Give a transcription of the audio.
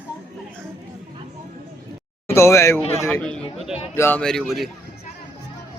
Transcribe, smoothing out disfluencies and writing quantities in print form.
તો હવે આવ્યું બધું. જો આ મેર્યું બધું.